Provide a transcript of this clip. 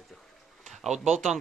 А вот болтанка.